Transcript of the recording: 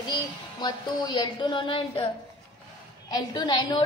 ಮತ್ತು L2 9 L2 9.